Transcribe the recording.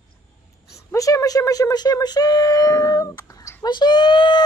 Mushi, mushi, mushi, mushi, mushi. Mushi.